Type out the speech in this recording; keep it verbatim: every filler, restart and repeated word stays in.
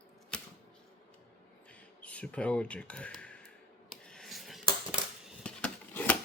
Süper olacak.